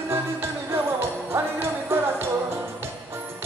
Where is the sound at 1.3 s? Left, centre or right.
Right.